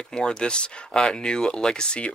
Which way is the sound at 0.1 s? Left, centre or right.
Left.